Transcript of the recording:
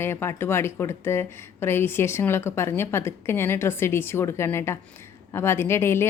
പാട്ട് പാടിക്കൊടുത്ത് കുറേ വിശേഷങ്ങളൊക്കെ പറഞ്ഞ് പതുക്കെ ഞാൻ ഡ്രസ്സ് ഇടിച്ച് കൊടുക്കുകയാണ് കേട്ടോ. അപ്പോൾ അതിന്റെ ഇടയിൽ